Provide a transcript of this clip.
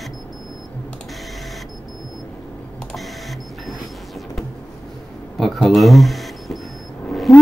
Bakalım.